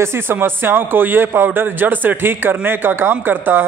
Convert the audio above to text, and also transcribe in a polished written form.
ऐसी समस्याओं को ये पाउडर जड़ से ठीक करने का काम करता है।